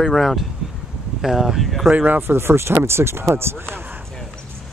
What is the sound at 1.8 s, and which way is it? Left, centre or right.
Speech, right.